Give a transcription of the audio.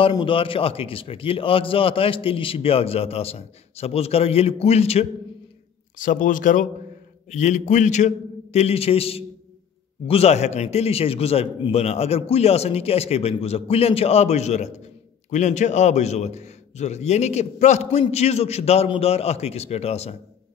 دارمُدار چھُ اکھ أکِس پٮ۪ٹھ۔ ییٚلہِ اکھ ذات آسہِ، تیٚلی چھِ بیٛاکھ ذات آسان۔ سپوز کرو ییٚلہِ کُلۍ چھِ، سپوز کرو ییٚلہِ کُلۍ چھِ، تیٚلی چھِ أسۍ غذا ہٮ۪کان، تیٚلی چھِ أسۍ غذا بَنان۔ اگر کُلۍ آسَن نہٕ کینٛہہ، اَسہِ کَتہِ بَنہِ غذا؟ کُلٮ۪ن چھِ آبٕچ ضوٚرَتھ، کُلٮ۪ن چھِ آبٕچ ضوٚرَتھ۔ یعنی کہِ پرٛٮ۪تھ کُنہِ چیٖزُک چھُ دارمُدار اکھ أکِس پٮ۪ٹھ آسان۔